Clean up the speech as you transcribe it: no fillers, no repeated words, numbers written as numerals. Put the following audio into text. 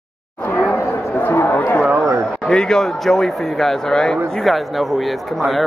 Is he in O2L or? Here you go, Joey, for you guys, all right? You guys know who he is. Come on.